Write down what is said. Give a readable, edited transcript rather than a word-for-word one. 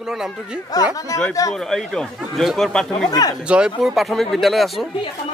স্কুলৰ নামটো কি খুৰা? জয়পুৰ, এইটো জয়পুৰ প্ৰাথমিক বিদ্যালয়। জয়পুৰ প্ৰাথমিক বিদ্যালয় আছোঁ।